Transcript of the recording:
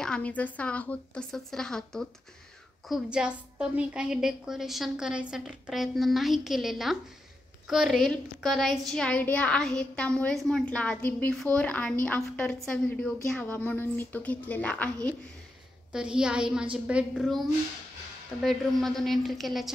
आम्ही जसं आहोत तसंच राहतो. खूप जास्त मी काही डेकोरेशन करायचा प्रयत्न नाही केलेला, करायची आयडिया आहे, त्यामुळेच म्हटलं आधी बिफोर आणि आफ्टरचा व्हिडिओ घ्यावा म्हणून मी तो घेतलेला आहे. तर ही आहे माझी बेडरूम. तर बेडरूममधून एंट्री केल्याच्या.